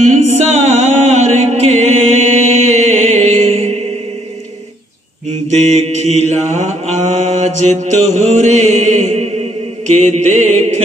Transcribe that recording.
संसार के। देखिला आज तोहरे के देख।